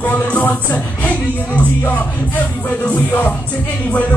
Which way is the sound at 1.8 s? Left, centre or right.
Left.